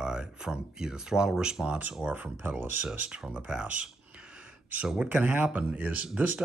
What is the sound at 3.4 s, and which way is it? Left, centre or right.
Speech, right.